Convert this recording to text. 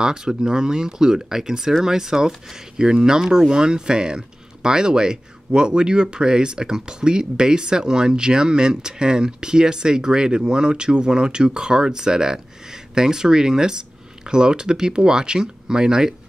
Box would normally include. I consider myself your number one fan. By the way, what would you appraise a complete base set 1 Gem Mint 10 PSA graded 102 of 102 card set at? Thanks for reading this. Hello to the people watching. My night.